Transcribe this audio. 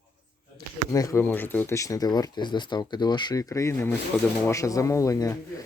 В них ви можете уточнити вартість доставки до вашої країни. Ми складемо ваше замовлення.